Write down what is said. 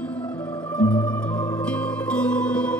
(no speech)